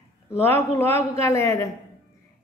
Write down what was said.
Logo, logo, galera.